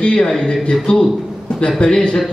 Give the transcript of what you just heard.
Y de quietud, la experiencia.